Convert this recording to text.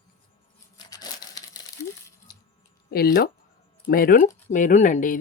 Yellow, maroon, maroon అండి.